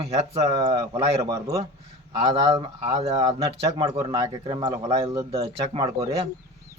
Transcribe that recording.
ಹೆಚ್ಚು ಹೊಲ ಇರಬಾರ್ದು. ಅದನ್ನ ಚೆಕ್ ಮಾಡ್ಕೋರಿ. 4 ಎಕರೆ ಮೇಲೆ ಹೊಲ ಇಲ್ಲದ ಚೆಕ್ ಮಾಡ್ಕೋರಿ.